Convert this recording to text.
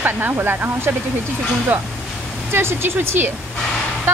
反弹回来，然后设备就会继续工作。这是计数器。当